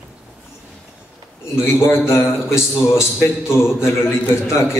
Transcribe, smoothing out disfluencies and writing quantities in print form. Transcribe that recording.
Riguarda questo aspetto della libertà che